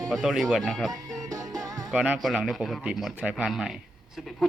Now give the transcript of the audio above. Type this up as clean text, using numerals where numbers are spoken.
Auto reverse นะครับ กอหน้ากอหลังได้ปกติหมดสายพานใหม่ ซึ่งเป็นผู้